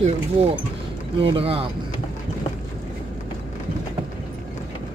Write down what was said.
Voor nao de raam.